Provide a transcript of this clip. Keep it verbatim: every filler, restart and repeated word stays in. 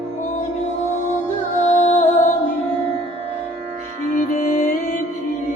অনুগামী ফিরে।